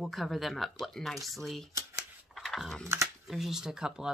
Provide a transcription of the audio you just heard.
We'll cover them up nicely. There's just a couple of